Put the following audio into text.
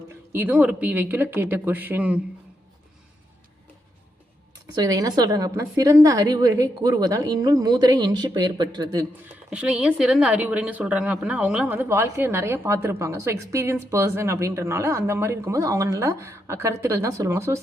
இதுவும் ஒரு பிவைக்குள்ள கேட்ட கொஷின். ஸோ இதை என்ன சொல்கிறாங்க அப்படின்னா, சிறந்த அறிவுரையை கூறுவதால் இந்நூல் மூதுரை என்று பெயர் பெற்றது. ஆக்சுவலாக ஏன் சிறந்த அறிவுரைன்னு சொல்கிறாங்க அப்படின்னா, அவங்களாம் வந்து வாழ்க்கையில் நிறைய பார்த்துருப்பாங்க. So experience person அப்படின்றனால அந்த மாதிரி இருக்கும்போது அவங்க நல்லா கருத்துக்கள் தான் சொல்லுவாங்க. ஸோ